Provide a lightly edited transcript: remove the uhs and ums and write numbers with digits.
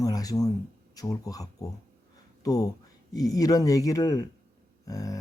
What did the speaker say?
하시면 좋을 것 같고, 또 이런 얘기를